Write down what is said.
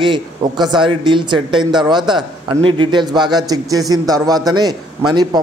ఒక్కసారి deal set అయిన తర్వాత అన్ని డీటెయిల్స్ బాగా చెక్ చేసిన తర్వాతనే మనీ.